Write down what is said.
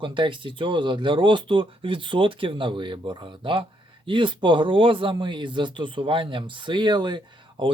Контексті цього для росту відсотків на виборах. Да? І з погрозами, і з застосуванням сили.